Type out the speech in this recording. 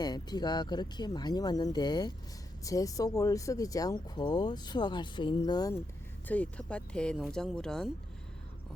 비가 그렇게 많이 왔는데 제 속을 썩이지 않고 수확할 수 있는 저희 텃밭의 농작물은